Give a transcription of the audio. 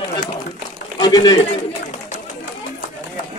Organize.